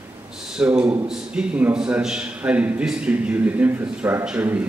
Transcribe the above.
So, speaking of such highly distributed infrastructure, we